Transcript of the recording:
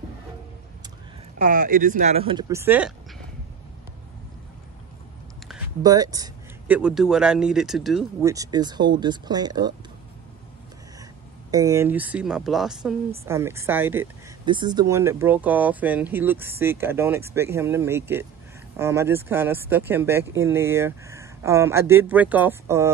It is not 100%, but it will do what I needed to do, which is hold this plant up. And you see my blossoms. I'm excited. This is the one that broke off and he looks sick. I don't expect him to make it. I just kind of stuck him back in there. I did break off a